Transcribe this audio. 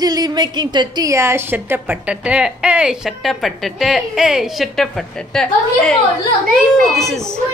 Julie making tortilla. Shut up, patata. Hey, shut up, patata. Hey, shut up, patata. Hey. This is.